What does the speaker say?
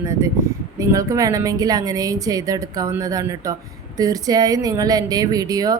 നിങ്ങൾക്ക് വേണമെങ്കിൽ അങ്ങനെയും ചെയ്തെടുക്കാവുന്നതാണ് കേട്ടോ. തീർച്ചയായും നിങ്ങൾ എൻ്റെ വീഡിയോ.